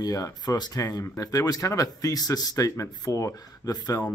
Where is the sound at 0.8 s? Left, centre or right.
Left.